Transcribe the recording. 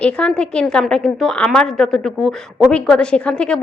এখান থেকে ইনকামটা কিন্তু আমার যতটুকু অভিজ্ঞতা সেখান থেকে।